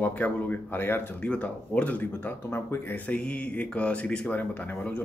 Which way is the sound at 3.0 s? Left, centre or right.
Centre.